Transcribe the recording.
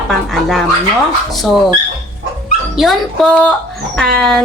Pang alam, no? So, yun po.